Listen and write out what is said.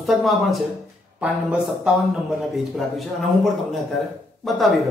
પુસ્તકમાં પણ છે, પાન નંબર 57 નંબરના પેજ પર આપ્યું છે અને હું પણ તમને અત્યારે બતાવી રહ્યો.